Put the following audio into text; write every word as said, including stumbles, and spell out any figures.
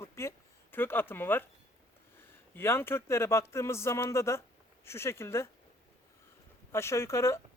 Bir kök atımı var. Yan köklere baktığımız zamanda da şu şekilde aşağı yukarı.